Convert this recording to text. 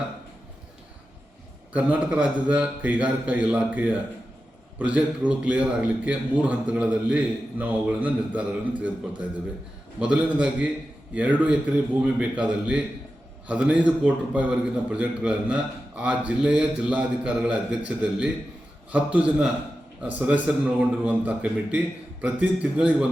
ಕರ್ನಾಟಕ ರಾಜ್ಯದ ಕೈಗಾರಿಕಾ ಇಲಾಖೆಯ ಪ್ರಾಜೆಕ್ಟ್ಗಳು ಕ್ಲಿಯರ್ ಆಗಲಿಕ್ಕೆ ಮೂರು ಹಂತಗಳಲ್ಲಿ ನಾವು ಅವುಗಳನ್ನು ನಿರ್ಧಾರಗಳನ್ನು ತೆಗೆದುಕೊಳ್ತಾ ಇದ್ದೇವೆ. ಮೊದಲನೇದಾಗಿ, 2 ಎಕರೆ ಭೂಮಿ ಬೇಕಾದಲ್ಲಿ 15 ಕೋಟಿ ರೂಪಾಯಿವರೆಗಿನ ಪ್ರಾಜೆಕ್ಟ್ಗಳನ್ನು ಆ ಜಿಲ್ಲೆಯ ಜಿಲ್ಲಾಧಿಕಾರಿಗಳ ಅಧ್ಯಕ್ಷತೆಯಲ್ಲಿ 10 ಜನ ಸದಸ್ಯರನ್ನು ಒಳಗೊಂಡಿರುವಂಥ ಕಮಿಟಿ ಪ್ರತಿ ತಿಂಗಳಿಗೆ.